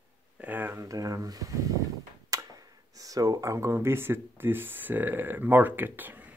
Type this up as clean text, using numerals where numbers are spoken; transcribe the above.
And so I'm going to visit this market.